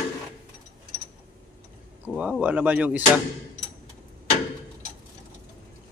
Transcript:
Kawawa naman yung isa.